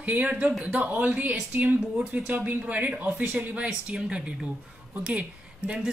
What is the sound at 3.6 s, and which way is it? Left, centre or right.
Speech, centre.